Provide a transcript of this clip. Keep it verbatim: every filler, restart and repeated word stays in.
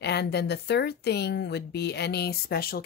And then the third thing would be any special